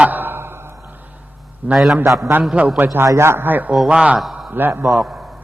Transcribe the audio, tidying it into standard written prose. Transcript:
ในลำดับนั้นพระอุปัชฌายะให้โอวาทและบอก